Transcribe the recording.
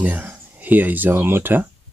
Yeah, here is our motor.